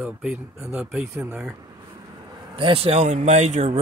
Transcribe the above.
Another piece in there. That's the only major